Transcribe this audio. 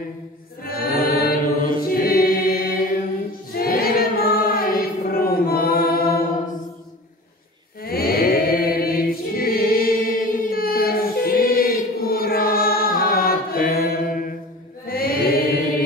Strălucind cel mai frumos, fericită și curată.